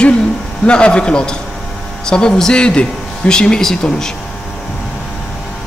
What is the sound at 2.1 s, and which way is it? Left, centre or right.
Speech, centre.